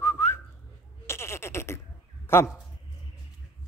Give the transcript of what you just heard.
Come.